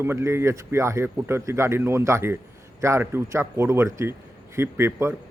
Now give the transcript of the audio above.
मधले HP आहे, कुठं ती गाडी नोंद आहे, त्या RTOच्या कोडवरती ही पेपर.